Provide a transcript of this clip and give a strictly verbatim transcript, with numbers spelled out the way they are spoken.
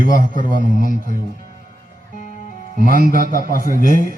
વિવાહ કરવાનું મન થયું. માંધાતા પાસે જઈ.